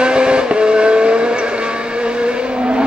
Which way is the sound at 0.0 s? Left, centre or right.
Right.